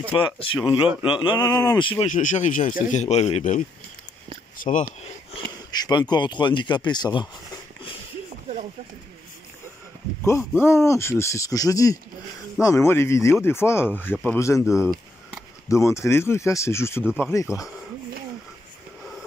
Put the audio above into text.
Pas sur un globe. Non, non, non, non, non, mais c'est bon, j'arrive, j'arrive. Ouais, ben oui. Ça va. Je suis pas encore trop handicapé, ça va. Quoi? Non, non, c'est ce que je dis. Non, mais moi, les vidéos, des fois, il n'y a pas besoin de montrer des trucs, hein, c'est juste de parler, quoi.